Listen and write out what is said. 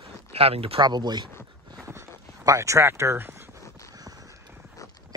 Having to probably buy a tractor.